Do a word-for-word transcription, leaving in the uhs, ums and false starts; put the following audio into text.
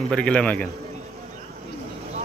Bir gilam ekan.